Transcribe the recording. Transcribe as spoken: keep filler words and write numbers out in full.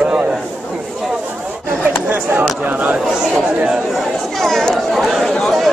Oh, yeah, I know. Yeah.